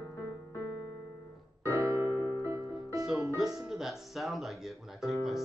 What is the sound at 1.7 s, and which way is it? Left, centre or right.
Piano, right.